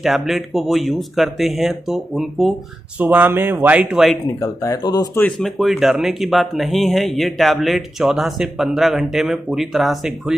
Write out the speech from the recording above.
Tablet को वो use करते हैं तो उनको सुबह में वाइट वाइट निकलता है। तो दोस्तों इसमें कोई डरने की बात नहीं है, ये टैबलेट 14 से 15 घंटे में पूरी तरह से घुल